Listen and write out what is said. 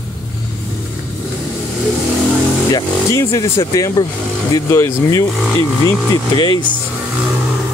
Dia 15 de setembro de 2023.